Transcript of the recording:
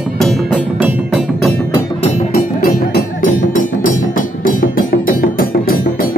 (no speech)